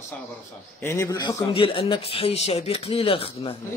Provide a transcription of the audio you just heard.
صابر وصافي. يعني بالحكم ديال انك في حي شعبي قليله الخدمة هنا.